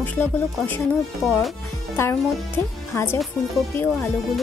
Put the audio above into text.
মশলাগুলো কষানোর পর তার মধ্যে ভাজা ফুলকপি ও আলুগুলো।